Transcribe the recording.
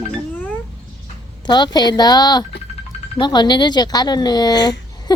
Thôi phê đó. Mà còn nên tôi chỉ cá đâu nè.